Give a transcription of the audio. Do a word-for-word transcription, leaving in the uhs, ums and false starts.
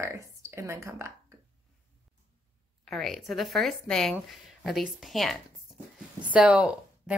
First, and then come back. All right, so the first thing are these pants. So they